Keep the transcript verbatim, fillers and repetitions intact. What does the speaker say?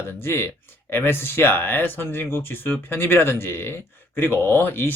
엠에스시아이 선진국 지수 편입이라든지 그리고.